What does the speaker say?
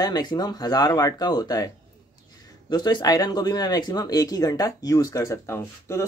है, मैक्सिमम 1000 वाट का होता है। दोस्तों इस आयरन को भी मैं मैक्सिमम एक ही घंटा यूज़ कर सकता हूँ। तो।